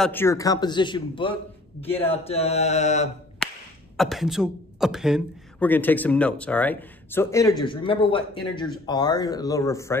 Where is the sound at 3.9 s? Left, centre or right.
Centre.